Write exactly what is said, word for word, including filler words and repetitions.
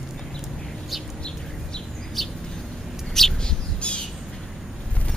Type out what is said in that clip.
(no speech)